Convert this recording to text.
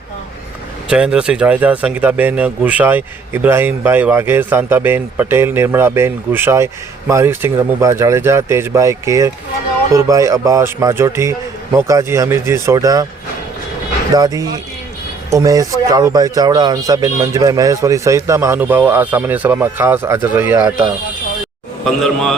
Jayendrasinh Jadeja, Sangitaben Gusai, ઇબ્રાહીમભાઈ Vagher, Shantaben Patel, Nirmalaben Gusai, Mahavirsinh રમુભા Jadeja, Tejbhai care, પુરભાઈ Abbas Majothi, મોકાજી Hamirji Sodha, દાદી ઉમેશ કાળુભાઈ ચાવડા, હંસાબેન મંજીભાઈ મહેશ્વરી સહિતના મહાનુભાવો આ સામાન્ય સભામાં ખાસ હાજર રહ્યા હતા. 15માં.